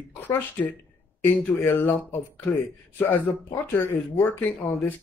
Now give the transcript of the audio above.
Crushed it into a lump of clay. So as the potter is working on this